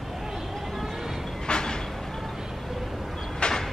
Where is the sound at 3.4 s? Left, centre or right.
Left.